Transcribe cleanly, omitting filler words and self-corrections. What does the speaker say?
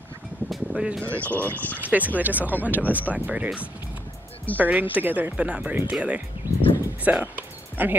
Which is really cool. It's basically just a whole bunch of us black birders birding together, but not birding together. So I'm here.